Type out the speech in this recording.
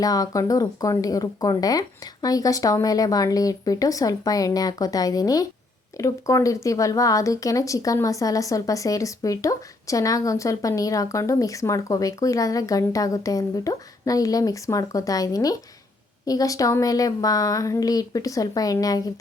ಹಾಕ್ಕೊಂಡು ರುಬ್ಕೊಂಡೆ. ಈಗ ಸ್ಟವ್ ಮೇಲೆ ಬಾಣಲಿ ಇಟ್ಬಿಟ್ಟು ಸ್ವಲ್ಪ ಎಣ್ಣೆ ಹಾಕೋತಾ ಇದ್ದೀನಿ. ರುಬ್ಕೊಂಡಿರ್ತೀವಲ್ವ, ಅದಕ್ಕೇ ಚಿಕನ್ ಮಸಾಲ ಸ್ವಲ್ಪ ಸೇರಿಸ್ಬಿಟ್ಟು ಚೆನ್ನಾಗಿ ಒಂದು ಸ್ವಲ್ಪ ನೀರು ಹಾಕ್ಕೊಂಡು ಮಿಕ್ಸ್ ಮಾಡ್ಕೋಬೇಕು. ಇಲ್ಲಾಂದರೆ ಗಂಟಾಗುತ್ತೆ ಅಂದ್ಬಿಟ್ಟು ನಾನು ಇಲ್ಲೇ ಮಿಕ್ಸ್ ಮಾಡ್ಕೋತಾ ಇದ್ದೀನಿ. ಈಗ ಸ್ಟವ್ ಮೇಲೆ ಬಾಣಲಿ ಇಟ್ಬಿಟ್ಟು ಸ್ವಲ್ಪ ಎಣ್ಣೆ.